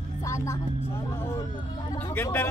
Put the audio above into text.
Sana. Ang ganda.